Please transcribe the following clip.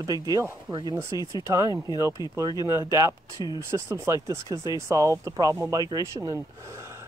A big deal. We're going to see through time, you know, people are going to adapt to systems like this because they solve the problem of migration and